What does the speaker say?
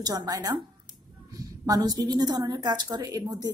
জন্মায় না। মানুষ বিভিন্ন ধরনের কাজ করে, এর মধ্যে।